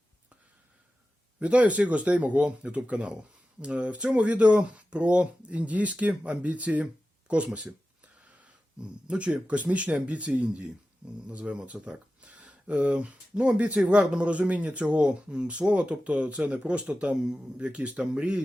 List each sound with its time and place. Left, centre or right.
1.4 s speech: right
8.8 s speech: right